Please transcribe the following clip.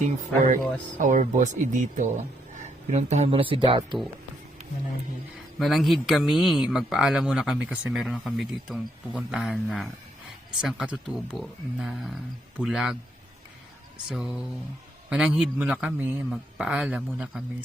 For Our boss. Our boss Edito. Pinuntahan mo na si Dato. Mananghid. Mananghid kami. Magpaalam muna kami kasi meron na kami ditong pupuntahan na isang katutubo na bulag. So, mananghid muna kami. Magpaalam muna kami.